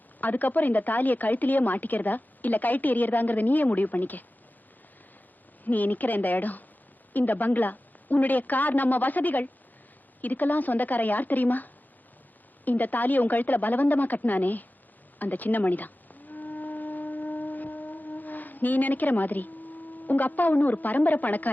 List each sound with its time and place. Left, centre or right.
0.2 s speech: left
5.6 s speech: left
15.2 s music: left